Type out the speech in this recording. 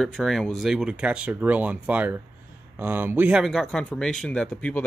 Drip tray and was able to catch their grill on fire. We haven't got confirmation that the people